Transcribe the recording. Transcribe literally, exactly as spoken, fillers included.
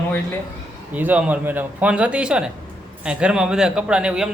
હોય એટલે. એ જો અમાર મેડમ ફોન જોતી છો ને, અહીં ઘરમાં બધા કપડાં ને એવું એમ.